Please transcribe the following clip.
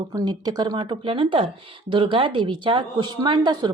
उठून नित्यकर्म आटोपल्यानंतर दुर्गा देवीच्या कुष्मांडा.